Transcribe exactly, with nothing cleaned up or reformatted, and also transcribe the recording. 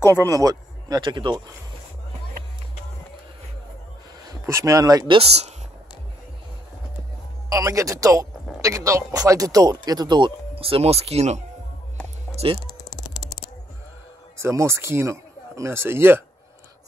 Come from, but yeah, check it out. Push me on like this. I'm gonna get it out. Take it out. Fight it out. Get it out. Say Moschino. See? Say Moschino. I mean, I say, yeah.